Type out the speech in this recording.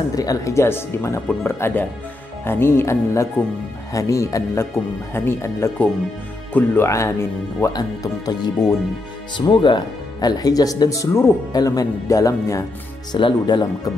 Santri Al-Hijaz dimanapun berada. Hani'an lakum, hani'an lakum, hani'an lakum, kullu amin wa antum tayyibun. Semoga Al-Hijaz dan seluruh elemen dalamnya selalu dalam